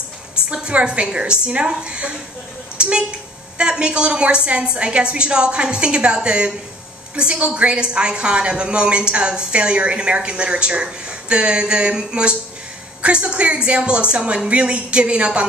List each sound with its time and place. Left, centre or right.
0.5 s a woman's voice: right